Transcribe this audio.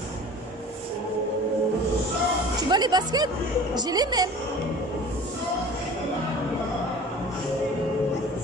Tu vois les baskets? J'ai les mêmes.